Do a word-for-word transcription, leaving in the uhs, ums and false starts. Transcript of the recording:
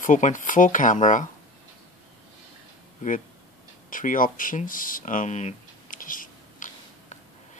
four point four camera with three options. Um, just.